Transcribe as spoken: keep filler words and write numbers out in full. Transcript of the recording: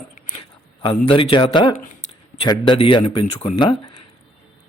అందరి చేత చెడ్డది అనిపించుకున్న.